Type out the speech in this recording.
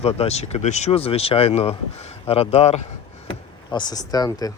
Датчики дощу, звичайно, радар, асистенти.